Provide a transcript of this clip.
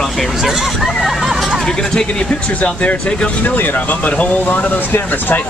Bay Reserve. If you're going to take any pictures out there, take a million of them, but hold on to those cameras tight.